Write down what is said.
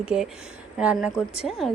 রান্না করছে। আর।